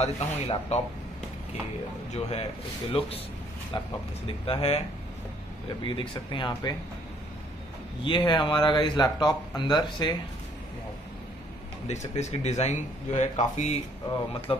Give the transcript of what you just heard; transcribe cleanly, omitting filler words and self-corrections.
देता हूँ ये लैपटॉप की जो है इसके लुक्स, लैपटॉप कैसे दिखता है। तो अभी ये देख सकते हैं यहाँ पे, ये है हमारा गाइस लैपटॉप अंदर से देख सकते हैं। इसकी डिज़ाइन जो है काफ़ी मतलब।